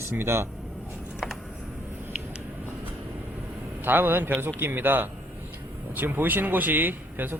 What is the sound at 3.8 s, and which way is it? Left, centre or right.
Speech, right.